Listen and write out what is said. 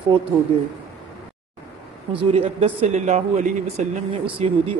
फौत हो गए। हुज़ूर अक़दस सल्लल्लाहु अलैहि वसल्लम ने उस यहूदी।